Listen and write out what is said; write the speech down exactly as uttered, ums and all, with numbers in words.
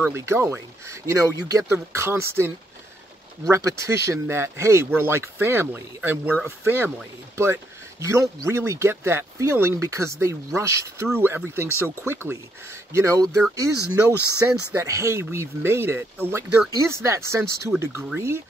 Early going. You know, you get the constant repetition that, hey, we're like family and we're a family, but you don't really get that feeling because they rushed through everything so quickly. You know, there is no sense that, hey, we've made it. Like, there is that sense to a degree,